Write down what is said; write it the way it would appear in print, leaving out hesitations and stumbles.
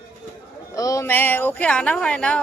ও ওকে আনা হয় না।